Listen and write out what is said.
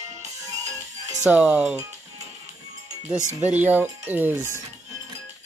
So this video is